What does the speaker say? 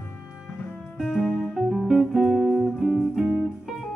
(no speech)